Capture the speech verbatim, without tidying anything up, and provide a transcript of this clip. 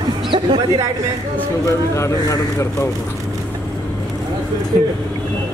शिल्पा जी right में। इसके ऊपर भी गार्डन गार्डन करता हूँ।